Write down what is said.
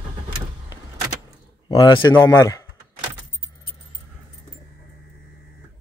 Voilà, c'est normal.